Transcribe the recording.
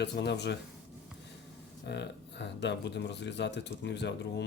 Вона вже. Да, будемо розрізати, тут не взяв другу.